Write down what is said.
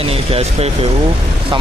Ini di SPBU.